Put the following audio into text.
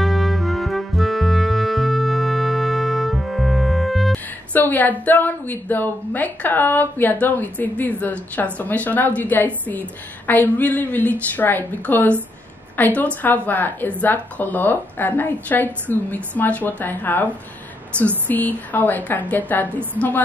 So we are done with the makeup. We are done with it. This is the transformation. How do you guys see it? I really, really tried because I don't have an exact color, and I tried to mix match what I have to see how I can get at this.